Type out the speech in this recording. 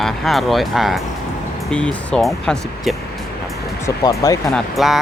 500R ปี 2017 ครับผม sport bike ขนาดกลาง